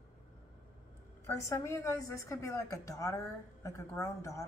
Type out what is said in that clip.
For some of you guys, this could be like a daughter, like a grown daughter.